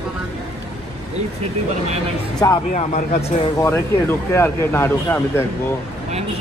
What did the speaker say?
চাবি আমার কাছে, ঘরে কে ঢুকে আর কে না ঢুকে আমি দেখবো।